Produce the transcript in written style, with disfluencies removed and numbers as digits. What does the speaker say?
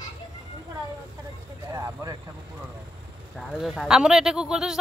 ଆମର ଏଟା କୁକୁର।